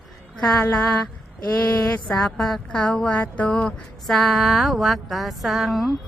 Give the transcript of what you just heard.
คาลาเอสะภะคะวะโต สาวกสังโ